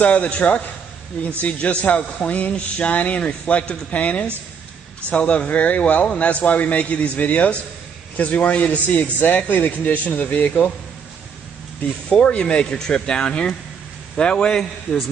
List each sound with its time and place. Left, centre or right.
0.0 s a man's voice: left
12.1 s a man's voice: left
12.7 s speech: centre